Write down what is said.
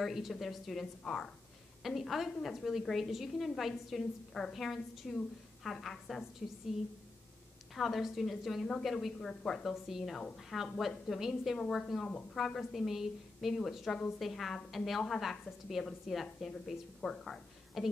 Each of their students are. And the other thing that's really great is you can invite students or parents to have access to see how their student is doing, and they'll get a weekly report. They'll see, you know, what domains they were working on, what progress they made, maybe what struggles they have, and they'll have access to be able to see that standard-based report card. I think